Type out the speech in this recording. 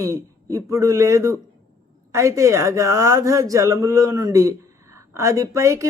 ఇప్పుడు లేదు. అయితే అగాధ జలములో నుండి అది పైకి.